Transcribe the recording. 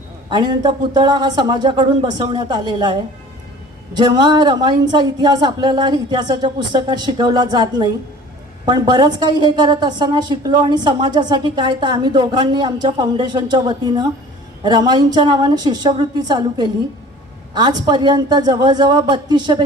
आणि नंतर पुतळा हा समाजाकडून बसवण्यात आलेला आहे. जेव्हा रमाईंचा इतिहास आपल्याला इतिहासाच्या पुस्तकात शिकवला जात नाही, पण बरंच काही हे करत असताना शिकलो आणि समाजासाठी काय, तर आम्ही दोघांनी आमच्या फाउंडेशनच्या वतीनं रमाईंच्या नावानं शिष्यवृत्ती चालू केली. आजपर्यंत जवळजवळ 3200.